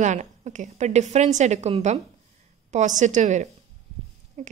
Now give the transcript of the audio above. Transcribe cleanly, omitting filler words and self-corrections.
Okay, അപ്പോൾ difference എടുക്കുമ്പം positive വരും. ഓക്കെ.